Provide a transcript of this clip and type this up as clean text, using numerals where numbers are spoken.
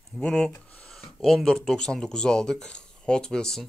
Bunu 14.99'a aldık. Hot Wheels'ın.